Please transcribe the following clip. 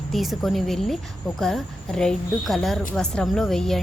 తీసుకొని వెళ్ళి ఒక రెడ్ కలర్ వస్త్రంలో వెయ్యండి.